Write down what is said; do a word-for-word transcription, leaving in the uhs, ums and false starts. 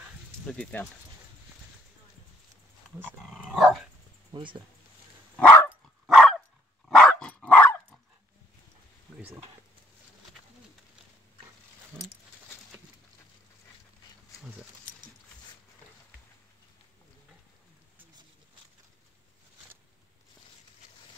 What have you found? What is it? What is it? Where is it? Huh? What is it?